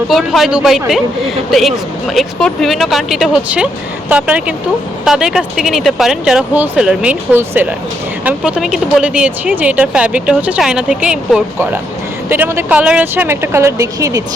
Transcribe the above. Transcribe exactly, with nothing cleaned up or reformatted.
Export হয় দুবাইতে, তো এক্সপোর্ট বিভিন্ন কান্ট্রিতে হচ্ছে। তো আপনারা কিন্তু তাদের কাছ থেকে নিতে পারেন যারা wholesaler, main wholesaler. আমি প্রথমে কিন্তু বলে দিয়েছি যে এটার ফ্যাব্রিকটা হচ্ছে চায়না থেকে ইম্পোর্ট করা। তো এটার মধ্যে কালার আছে, আমি একটা কালার দেখিয়ে দিচ্ছি।